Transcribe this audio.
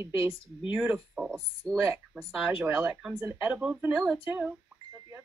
Based, beautiful, slick massage oil that comes in edible vanilla too. So if you have